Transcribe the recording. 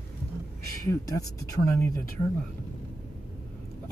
Shoot, that's the turn I need to turn on.